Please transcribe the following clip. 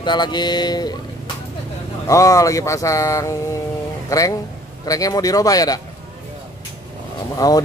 Kita lagi pasang crank. Cranknya mau dirubah ya, Dak? Mau.